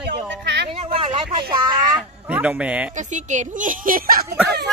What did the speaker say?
ไม่ยังว่าหลายภาษา นี่น้องแม่ ก็ซีเกตนี่